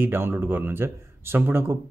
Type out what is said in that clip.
Download गर्नुहुन्छ, सम्पूर्णको।